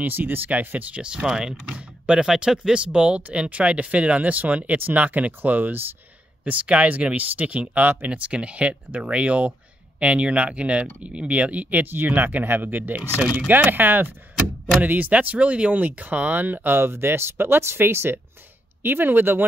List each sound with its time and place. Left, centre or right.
0.0 s speech: right
1.0 s speech: centre; by 5.9 s right
6.4 s speech: right